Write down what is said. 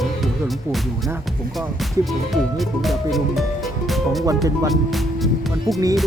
หลวงปู่หลวงปู่อยู่นะ ผมก็คลิปหลวงปู่นี่ผมจะไปลง ของวันเป็นวัน พรุ่งนี้